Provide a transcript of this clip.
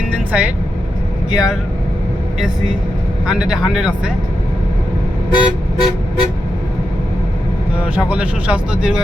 Engine side, gear, AC 100-এ 100 আছে। তো সকলের সুস্বাস্থ্য, দীর্ঘ।